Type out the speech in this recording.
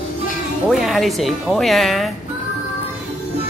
Ối a đi xịn, ối a.